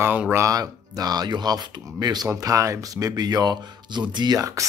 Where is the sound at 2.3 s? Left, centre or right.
Right.